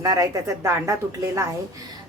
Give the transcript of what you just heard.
आहे, त्याचा दांडा तुटलेला आहे.